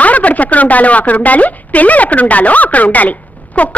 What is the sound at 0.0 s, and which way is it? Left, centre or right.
A woman's voice, left.